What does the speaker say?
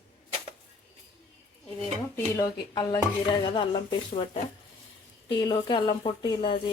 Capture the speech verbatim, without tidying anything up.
ఇదేమో టీలోకి అల్లం గీరా కదా, అల్లం పేస్ట్ పట్ట. టీలోకి అల్లం పొట్టు ఇలా.